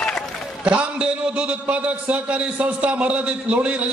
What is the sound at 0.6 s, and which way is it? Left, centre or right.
A man's voice, right.